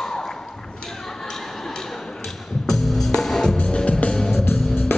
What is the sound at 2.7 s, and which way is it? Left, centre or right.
Music, centre.